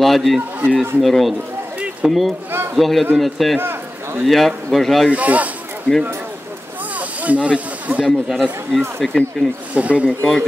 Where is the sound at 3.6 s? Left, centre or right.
Right.